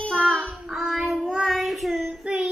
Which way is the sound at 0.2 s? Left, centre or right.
Centre.